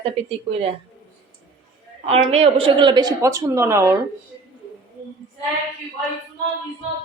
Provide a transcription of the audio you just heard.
পেতি কইরা। আর মেয়ে অবশ্য এগুলো বেশি পছন্দ না ওর। Thank you, but it's not.